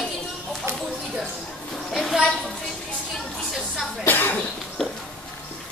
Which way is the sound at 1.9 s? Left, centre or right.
Centre.